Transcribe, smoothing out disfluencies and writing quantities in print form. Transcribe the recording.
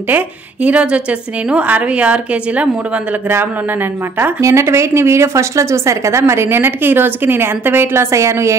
అంటే ఈ రోజు వచ్చేసి నేను 66 కేజీల 300 గ్రాములు ఉన్నాను అనమాట. నిన్నటి వెయిట్ ని వీడియో ఫస్ట్ లో చూసారు కదా, మరి నిన్నటికి ఈ రోజుకి నేను ఎంత వెయిట్ లాస్ అయ్యాను.